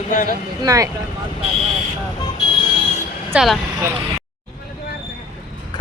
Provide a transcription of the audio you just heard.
नाही, चला.